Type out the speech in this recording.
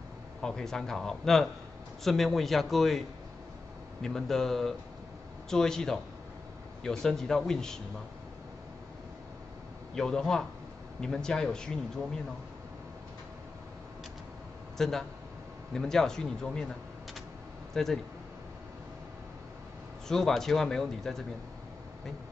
好，可以参考哈。那顺便问一下各位，你们的作业系统有升级到 Win 10吗？有的话，你们家有虚拟桌面哦，真的啊，你们家有虚拟桌面呢，在这里，输入法切换没问题，在这边，哎。